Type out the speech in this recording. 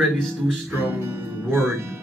Is too strong word.